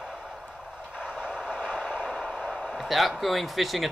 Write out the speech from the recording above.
Without going fishing a